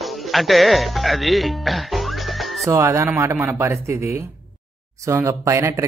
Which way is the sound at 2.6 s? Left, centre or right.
Right.